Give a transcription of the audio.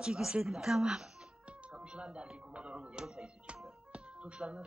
Peki güzelim, tamam. Kapışılan dergi Commodore'un yeni sayısı çıktı. Tuşlarını.